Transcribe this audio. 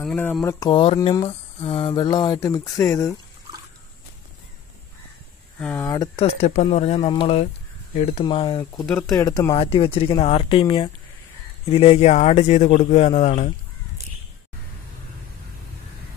അങ്ങനെ നമ്മൾ ക്ലോറിനും വെള്ളമായിട്ട് മിക്സ് ചെയ്ത് അടുത്ത സ്റ്റെപ്പെന്ന് പറഞ്ഞാൽ നമ്മൾ കുതിർത്ത് എടുത്ത് മാറ്റി വെച്ചിരിക്കുന്ന ആർട്ടീമിയ ഇതിലേക്ക് ആഡ് ചെയ്ത് കൊടുക്കുക എന്നതാണ്.